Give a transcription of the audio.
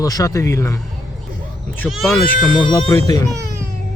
Залишати вільним, щоб паночка могла пройти.